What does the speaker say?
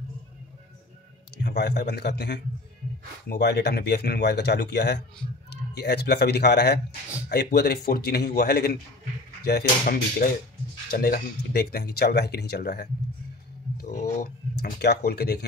यहाँ वाईफाई बंद करते हैं। मोबाइल डेटा हमने BSNL mobile का चालू किया है। ये H+ अभी दिखा रहा है। ये पूरा तरह 4G नहीं हुआ है, लेकिन जैसे जैसे कम बीतेगा ये चलेगा, हम देखते हैं कि चल रहा है कि नहीं चल रहा है। तो हम क्या खोल के देखें।